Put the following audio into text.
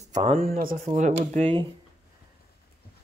Fun as I thought it would be.